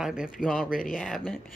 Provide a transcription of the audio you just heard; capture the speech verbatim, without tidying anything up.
If you already haven't.